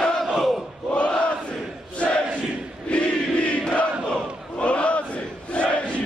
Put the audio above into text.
Polacy przeciw imigrantom! Polacy przeciw!